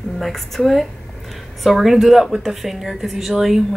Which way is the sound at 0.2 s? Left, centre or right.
Centre.